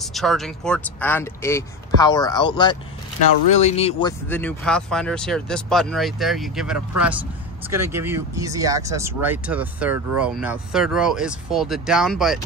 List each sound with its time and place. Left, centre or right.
0.1 s speech: centre
4.3 s speech: centre